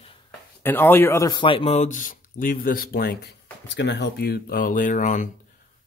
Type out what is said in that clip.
And all your other flight modes, leave this blank. It's going to help you later on.